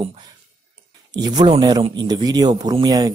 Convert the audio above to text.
இவ்வளோ நேரம் இந்த வீடியோவை பொறுமையாக